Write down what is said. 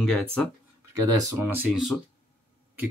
Lunghezza, perché adesso non ha senso che